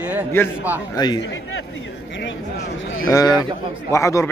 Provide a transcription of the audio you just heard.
ديال اي 41.